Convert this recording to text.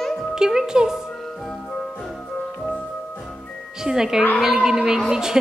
Give her a kiss. She's like, are you really going to make me kiss?